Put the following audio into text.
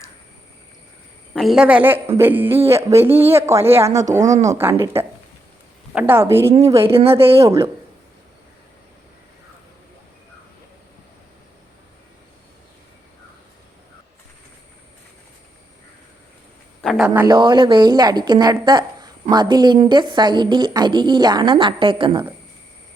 നല്ല വില വലിയ വലിയ കൊലയാന്ന് തോന്നുന്നു കണ്ടിട്ട്. കണ്ടോ, വിരിഞ്ഞു വരുന്നതേ ഉള്ളൂ. കണ്ടോ, നല്ലപോലെ വെയിലടിക്കുന്നിടത്ത് മതിലിന്റെ സൈഡിൽ അരികിലാണ് നട്ടേക്കുന്നത്.